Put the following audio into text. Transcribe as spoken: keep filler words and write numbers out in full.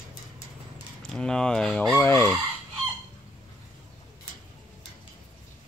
Ăn no rồi ngủ đi.